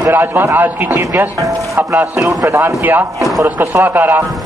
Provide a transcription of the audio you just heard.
विराजमान आज की चीफ गेस्ट अपना सैल्यूट प्रदान किया और उसको स्वीकारा।